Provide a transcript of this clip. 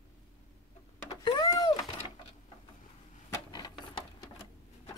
Help!